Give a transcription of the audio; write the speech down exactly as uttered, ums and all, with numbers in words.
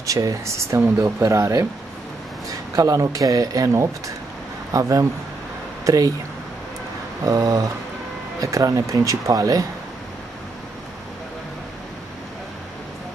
Sistemul de operare. Ca la Nokia N opt avem trei uh, ecrane principale.